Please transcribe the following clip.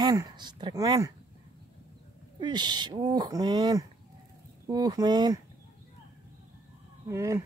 Men, strike man. Wish, men. Men. Men.